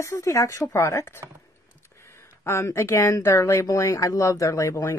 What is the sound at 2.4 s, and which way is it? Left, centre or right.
Speech, left.